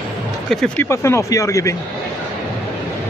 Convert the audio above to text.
Okay, 50% off you are giving.